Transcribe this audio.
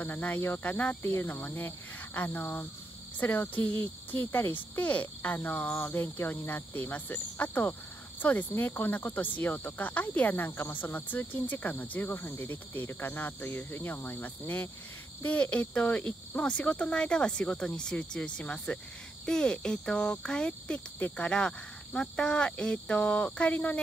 な内容かなっていうのもね、それを聞いたりして、勉強になっています。あと、そうですね、こんなことしようとか、アイデアなんかもその通勤時間の15分でできているかなというふうに思いますね。で、もう仕事の間は仕事に集中します。で、帰ってきてから、また、帰りのね、